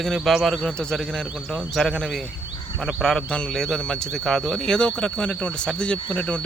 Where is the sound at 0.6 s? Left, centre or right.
Centre.